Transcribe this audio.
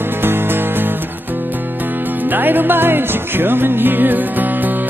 And I don't mind you coming here.